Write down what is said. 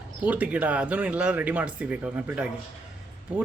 ಪೂರ್ತಿ ಗಿಡ ಅದನ್ನು ಎಲ್ಲ ರೆಡಿ ಮಾಡಿಸ್ತೀವಿ ಕಂಪ್ಲೀಟಾಗಿ. ಪೂರ್ತಿ.